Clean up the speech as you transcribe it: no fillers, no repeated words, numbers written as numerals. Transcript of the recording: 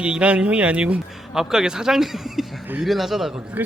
일하는 형이 아니고 앞가게 사장님. 뭐 일은 하잖아 거기.